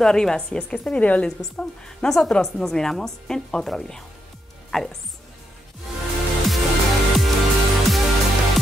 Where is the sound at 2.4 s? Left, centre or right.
Centre.